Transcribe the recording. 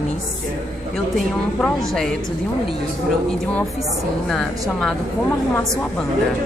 Eu tenho um projeto de um livro e de uma oficina chamado Como Arrumar Sua Banda.